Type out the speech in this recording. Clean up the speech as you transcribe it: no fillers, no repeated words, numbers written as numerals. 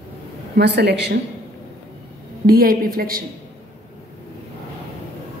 Muscle action, DIP flexion.